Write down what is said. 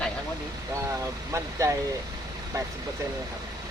ไหนครับงวดนี้ ก็มั่นใจ 80%เลยครับ